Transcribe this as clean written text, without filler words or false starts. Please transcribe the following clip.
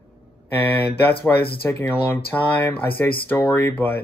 And that's why this is taking a long time. I say story, but